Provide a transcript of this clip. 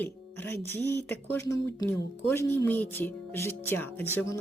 Радійте кожному дню, кожній миті життя, адже воно